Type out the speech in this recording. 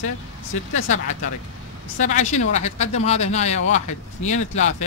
6 7 ترك. السبعة شنو راح يتقدم هذا هنا؟ 1 2 3.